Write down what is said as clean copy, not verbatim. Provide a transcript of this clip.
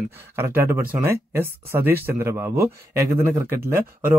കറക്റ്റായിട്ട് പഠിച്ചോണേ, എസ് സതീഷ് ചന്ദ്രബാബു. ഏകദിന ക്രിക്കറ്റിൽ ഒരു